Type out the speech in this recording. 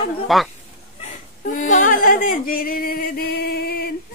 Baka na din. Din.